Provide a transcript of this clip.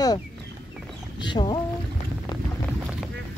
Sure.